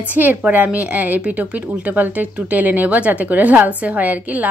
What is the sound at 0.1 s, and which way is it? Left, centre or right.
A woman's voice, right.